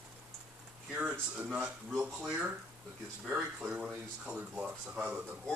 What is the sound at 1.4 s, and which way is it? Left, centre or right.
Speech, centre.